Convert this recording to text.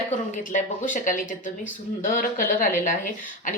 करून घेतलाय. बघू शकाल इथे तुम्ही, सुंदर कलर आलेला आहे आणि.